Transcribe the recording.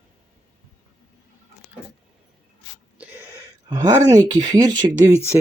Гарний кефірчик, дивіться.